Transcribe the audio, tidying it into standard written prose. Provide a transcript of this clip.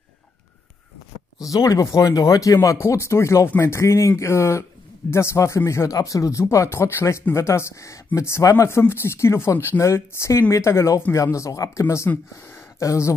So, liebe Freunde, heute hier mal kurz Durchlauf mein Training. Das war für mich heute absolut super, trotz schlechten Wetters. Mit zweimal 50 Kilo von schnell 10 Meter gelaufen. Wir haben das auch abgemessen. So.